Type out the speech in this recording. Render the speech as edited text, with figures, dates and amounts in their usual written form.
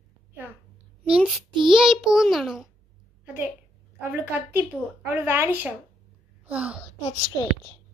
യാ. Means തീയായി പോകുന്നാണോ? അതെ, അവൾ കത്തിപ്പോവും, അവൾ വാനിഷ് ആവും. Wow, that's great.